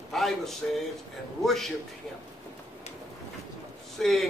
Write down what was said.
The Bible says, and worshipped him, saying,